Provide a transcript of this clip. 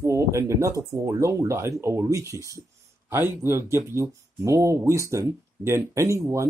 And not for long life or riches. I will give you more wisdom than anyone.